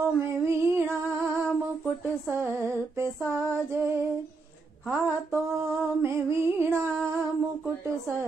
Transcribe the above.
में वीणा मुकुट सर पे साजे, हाथों में वीणा मुकुट सर।